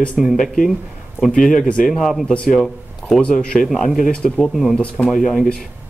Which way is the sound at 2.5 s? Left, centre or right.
Centre.